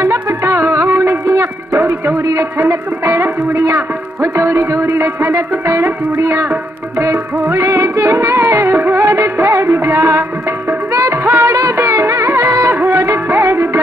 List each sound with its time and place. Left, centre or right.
0.0 s music: right
0.8 s music: right
1.2 s music: right
7.6 s music: right
10.9 s music: right
11.2 s music: right